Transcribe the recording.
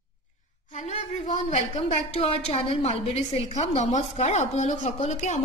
Hello everyone, welcome back to our channel Mulberry Silk Hub. নমস্কাৰ আপোনালোক সকলোকে।